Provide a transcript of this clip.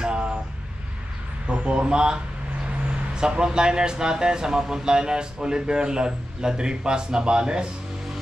Na proforma. Sa frontliners natin, sa mga frontliners, Oliver Ladripas Navales.